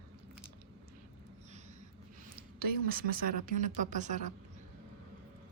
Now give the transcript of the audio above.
Ito yung mas masarap, yung nagpapasarap.